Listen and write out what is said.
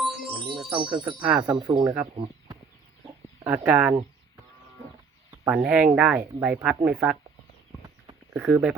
วันนี้มาซ่อมเครื่องซักผ้าซัมซุงนะครับผม อาการ ปั่นแห้งได้ใบพัดไม่ซัก ก็คือใบ